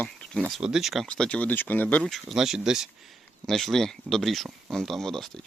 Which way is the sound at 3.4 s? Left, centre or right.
Centre.